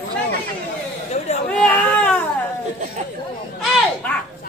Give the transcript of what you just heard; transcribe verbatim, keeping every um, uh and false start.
ஏய்.